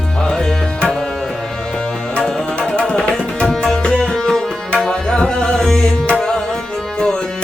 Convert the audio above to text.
হায় হায়, কি যেন হারায় প্রাণ করে।